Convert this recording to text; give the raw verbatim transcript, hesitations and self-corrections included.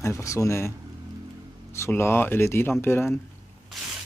Einfach so eine Solar-L E D-Lampe rein.